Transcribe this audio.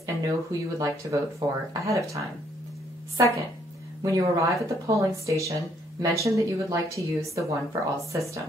And know who you would like to vote for ahead of time. Second, when you arrive at the polling station, mention that you would like to use the One for All system.